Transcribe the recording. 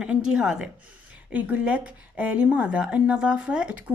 عندي هذا يقول لك لماذا النظافة تكون.